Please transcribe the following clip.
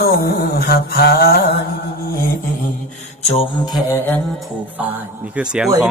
งหักพาย จมแขนผูกฝ่าย นี่คือเสียงของ